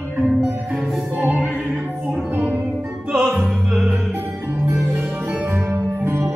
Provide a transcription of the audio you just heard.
Foi por vontade de Deus.